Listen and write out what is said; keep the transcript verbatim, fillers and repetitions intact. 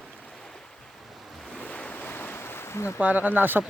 Para ka nasa